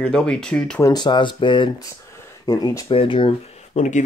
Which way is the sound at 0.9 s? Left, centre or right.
Left.